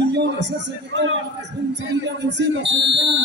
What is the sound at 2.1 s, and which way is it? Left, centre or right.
Speech, right.